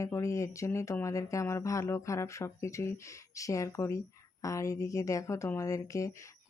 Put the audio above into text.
করি, এর জন্যই তোমাদেরকে আমার ভালো খারাপ সব কিছুই শেয়ার করি। আর এদিকে দেখো তোমাদেরকে।